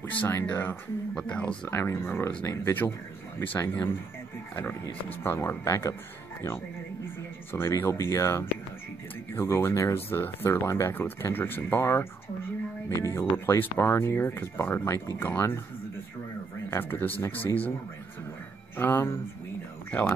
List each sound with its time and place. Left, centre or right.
0.0 s speech: left
1.1 s speech: centre
1.7 s speech: left
5.2 s speech: left
7.5 s speech: left
13.1 s speech: left
16.7 s speech: left
18.8 s speech: left